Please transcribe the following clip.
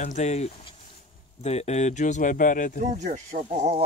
And the Jews were buried. Тут же що поховали.